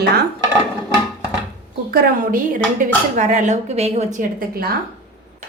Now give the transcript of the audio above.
குக்கரை மூடி 2 விசில் வர அளவுக்கு வேக வச்சு எடுத்துக்கலாம்.